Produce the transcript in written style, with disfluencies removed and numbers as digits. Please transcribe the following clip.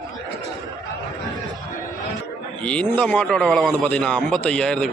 இந்த மாட்டோட விலை வந்து பார்த்தீங்கன்னா 55,000க்கு.